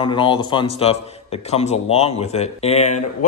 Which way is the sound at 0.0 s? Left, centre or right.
Centre.